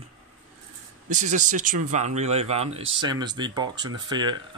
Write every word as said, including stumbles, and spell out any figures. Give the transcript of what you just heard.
This is a Citroen van, relay van. It's the same as the Boxer and the Fiat.